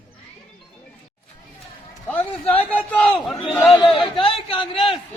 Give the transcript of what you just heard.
కాంగ్రెస్ నాయకత్వం, జై కాంగ్రెస్.